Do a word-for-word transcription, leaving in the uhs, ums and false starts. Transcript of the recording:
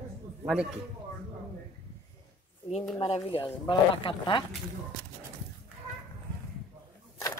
Olha aqui. Linda e maravilhosa. Bora lá catar.